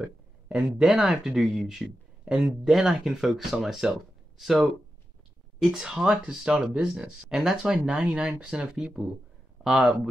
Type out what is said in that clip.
And then I have to do YouTube. And then I can focus on myself. So it's hard to start a business. And that's why 99% of people are